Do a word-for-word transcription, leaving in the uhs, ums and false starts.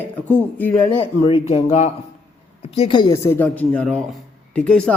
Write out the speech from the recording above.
အခုအီရန်နဲ့အမေရိကန်ကအပစ်အခတ်ရပ်စဲကြောင်းကြေညာတော့ဒီကိစ္စ။